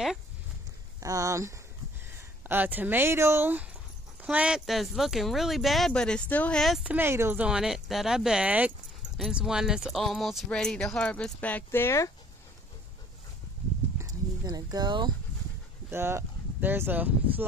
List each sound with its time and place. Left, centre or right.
1.0 s speech: centre
13.9 s horse: centre
15.9 s speech: centre